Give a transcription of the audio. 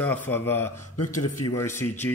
Stuff. I've looked at a few OCG.